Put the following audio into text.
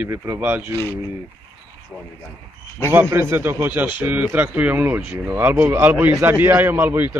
Wyprowadził i... Bo w Afryce to chociaż traktują ludzi, no. Albo ich zabijają, albo ich